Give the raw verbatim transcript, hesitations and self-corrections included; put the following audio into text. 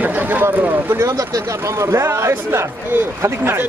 تحكي مرة، كل يوم بدك تحكي أربع مرات. لا اسمع، خليك معي.